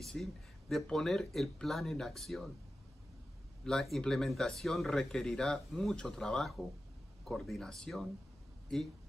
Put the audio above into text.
De poner el plan en acción. La implementación requerirá mucho trabajo, coordinación y